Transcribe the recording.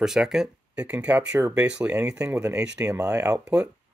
per second. It can capture basically anything with an HDMI output.